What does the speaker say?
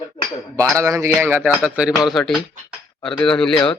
12 जणांची गँग आहे, तर आता चरी मारूसाठी अर्धे जण इले आहोत.